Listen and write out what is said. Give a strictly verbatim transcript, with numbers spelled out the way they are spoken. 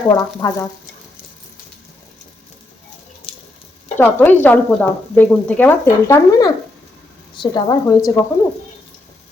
কড়া ভাজা। যতই অল্প দাও, বেগুন থেকে আবার তেল টানবে না, সেটা আবার হয়েছে কখনো?